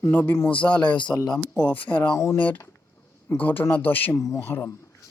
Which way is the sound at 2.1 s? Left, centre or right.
Left.